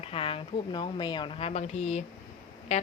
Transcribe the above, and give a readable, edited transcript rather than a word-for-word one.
ทางธูปน้องแมวนะคะ บางที แอด